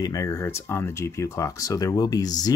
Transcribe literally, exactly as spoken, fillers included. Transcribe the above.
Megahertz on the G P U clock. So there will be zero.